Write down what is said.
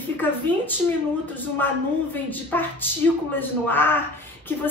Fica 20 minutos uma nuvem de partículas no ar que